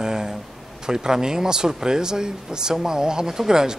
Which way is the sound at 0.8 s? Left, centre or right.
Right.